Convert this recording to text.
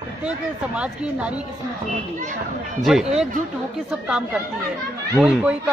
प्रत्येक समाज की नारी इसमें जुड़ी हुई है जी। और एकजुट होकर सब काम करती है। कोई कोई का।